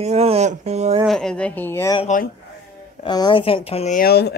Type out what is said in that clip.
Is a here. I like it tornado.